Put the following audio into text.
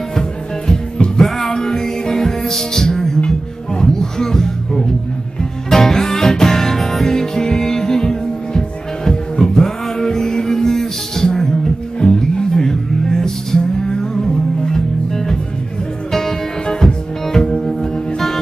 about leaving this town. Whoa. And I've been thinking about leaving this town, leaving this town.